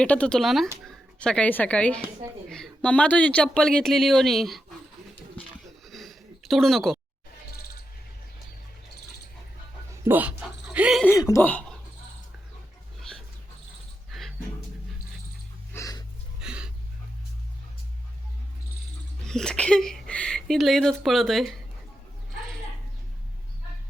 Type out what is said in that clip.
भेटत तुला ना सकाळी सकाळी. मम्मा, तुझी चप्पल घेतलेली होनी, तोडू नको. बा बा. इथलं इथंच पळत आहे.